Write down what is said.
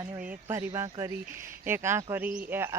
હોય. એક ભારી વાં કરી, એક આ કરી.